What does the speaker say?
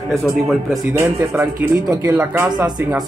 Eso dijo el presidente, tranquilito aquí en la casa, sin hacer.